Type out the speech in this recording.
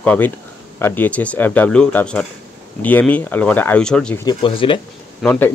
Covid, DHS FW, তাৰপিছত DME আৰু লগতে আয়ুষৰ যিখিনি পষ্ট আছিলে, নন।